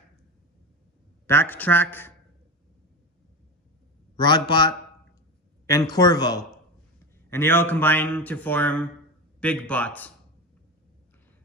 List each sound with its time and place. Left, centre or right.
1.2 s a man's voice: centre
4.2 s a man's voice: centre